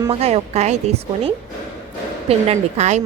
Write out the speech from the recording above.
నిమ్మకాయ ఒక కాయ తీసుకొని పిండండి. కాయ.